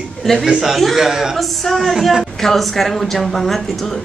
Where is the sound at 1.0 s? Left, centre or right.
Centre.